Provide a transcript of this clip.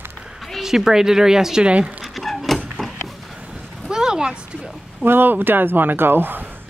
She braided her yesterday. Willow wants to go. Willow does want to go.